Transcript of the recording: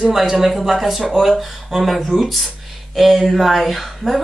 My Jamaican black castor oil on my roots and my